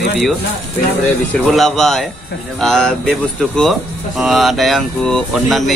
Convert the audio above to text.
बियो बेनिफ्राय बिसोरबो लाबाय बे बुस्थुखौ आदाया आंखौ अननानै।